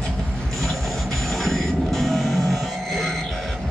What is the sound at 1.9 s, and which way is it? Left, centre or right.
Music, centre.